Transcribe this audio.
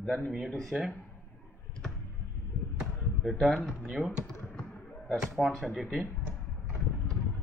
Then we need to say return new response entity.